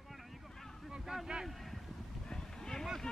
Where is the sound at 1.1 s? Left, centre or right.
Centre.